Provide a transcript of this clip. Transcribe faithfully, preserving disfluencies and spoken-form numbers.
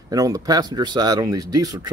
And on the passenger side on these diesel trucks,